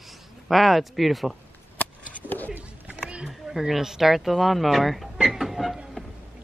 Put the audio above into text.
Wow, it's beautiful. We're gonna start the lawnmower.